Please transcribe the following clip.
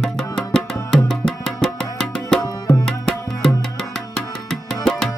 (no speech)